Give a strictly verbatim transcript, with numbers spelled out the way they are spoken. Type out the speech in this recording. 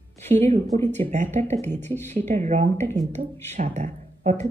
ক্ষীরের উপরে যে ব্যাটারটা দিয়েছি সেটার রংটা কিন্তু সাদা, অর্থাৎ।